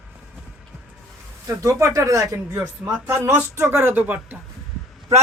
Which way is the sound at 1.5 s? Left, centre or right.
Right.